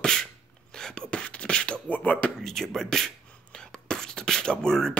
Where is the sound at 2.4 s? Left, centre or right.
Centre.